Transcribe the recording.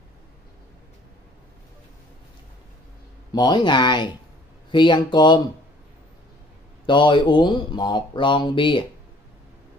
Mỗi ngày khi ăn cơm, tôi uống một lon bia.